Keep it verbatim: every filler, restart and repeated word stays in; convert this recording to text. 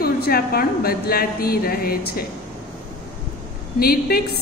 ઉર્જા પણ બદલાતી રહે છે. નિરપેક્ષ.